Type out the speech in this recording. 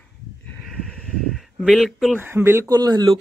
बिल्कुल बिल्कुल।